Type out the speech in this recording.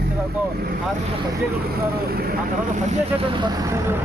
దాకా కార్మికులు పనిచేయగలుగుతున్నారు. ఆ తర్వాత పనిచేసేటువంటి పరిస్థితి లేదు.